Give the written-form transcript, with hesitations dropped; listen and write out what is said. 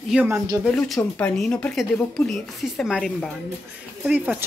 Io mangio veloce un panino perché devo pulire, sistemare in bagno e vi faccio.